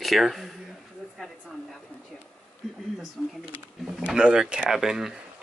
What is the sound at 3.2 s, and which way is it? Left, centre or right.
Speech, centre.